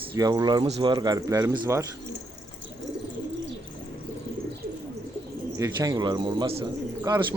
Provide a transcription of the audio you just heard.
Yavrularımız var, gariplerimiz var. Erken yollarım olmazsa karışma.